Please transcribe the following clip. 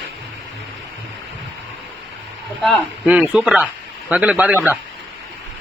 ம், சூப்பரா. மக்களுக்கு பாதுகாப்புடா.